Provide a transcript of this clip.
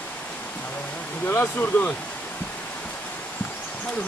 Ida la surdo.